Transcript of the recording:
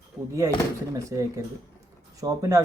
പുതിയ ഐറ്റംസിന് മെസ്സേജ് അയക്കരുത്. ഷോപ്പിന്റെ.